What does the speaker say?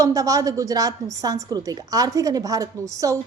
અમદાવાદ ગુજરાતનું સાંસ્કૃતિક, આર્થિક અને ભારતનું સૌ